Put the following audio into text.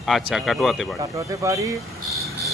আচ্ছা, কাটোয়াতে বাড়ি। কাটোয়াতে বাড়ি।